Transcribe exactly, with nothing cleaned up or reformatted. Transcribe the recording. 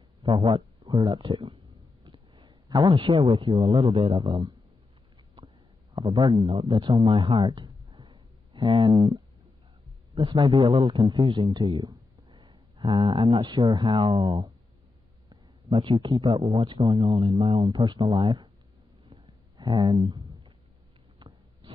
for what we're up to. I want to share with you a little bit of a of a burden that's on my heart, and this may be a little confusing to you. Uh, I'm not sure how much you keep up with what's going on in my own personal life, and